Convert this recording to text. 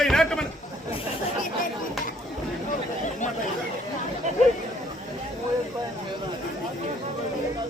நாட்டு.